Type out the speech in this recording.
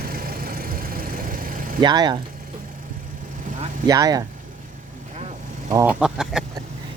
ยายอ่ะ ยายอ่ะ อ๋อ